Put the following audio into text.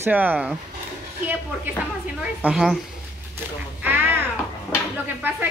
Sea... ¿Qué? ¿Por qué estamos haciendo esto? Ajá. Ah, lo que pasa